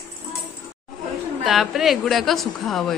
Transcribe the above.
ତାପରେ ଏଗୁଡ଼ାକ ଶୁଖା ହବ।